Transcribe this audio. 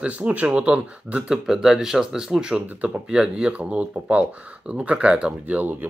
Случай, вот он ДТП, да, несчастный случай, он где-то по пьяни ехал, ну вот попал, ну какая там идеология?